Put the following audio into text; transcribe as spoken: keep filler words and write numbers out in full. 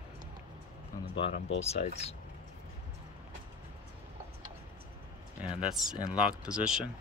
On the bottom, both sides. And that's in locked position.